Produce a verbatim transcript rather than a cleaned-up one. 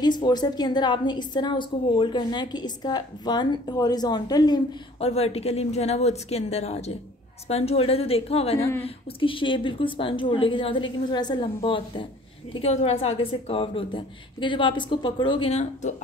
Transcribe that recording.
इस फोर्सेप के अंदर आपने इस तरह उसको होल्ड करना है कि इसका one horizontal limb और वर्टिकल लिम्ब जो है ना वो इसके अंदर आ जाए। स्पंज होल्डर जो देखा हुआ है ना, उसकी शेप बिल्कुल स्पंज होल्डर की तरह होता है, लेकिन वो थोड़ा सा लंबा होता है, ठीक है, और थोड़ा सा आगे से कर्व्ड होता है, ठीक है। जब आप इसको पकड़ोगे ना तो।